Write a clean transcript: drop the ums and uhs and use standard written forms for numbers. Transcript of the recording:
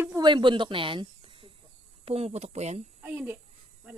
Po ba yung bundok na yan? Pumuputok po yan? Ay, hindi.